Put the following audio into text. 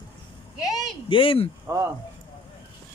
Game! Game! Oh.